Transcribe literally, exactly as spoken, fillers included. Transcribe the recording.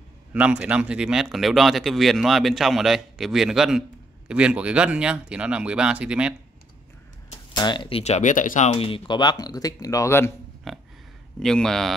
năm phẩy năm xăng ti mét. Còn nếu đo theo cái viền loa bên trong ở đây, cái viền gân, cái viền của cái gân nhá, thì nó là mười ba xăng ti mét. Đấy, thì chả biết tại sao có bác cứ thích đo gân. Đấy. Nhưng mà